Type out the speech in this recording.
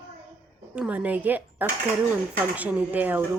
ಮನೆಗೆ. ಅಕ್ಕರು ಒಂದು ಫಂಕ್ಷನ್ ಇದೆ, ಅವರು.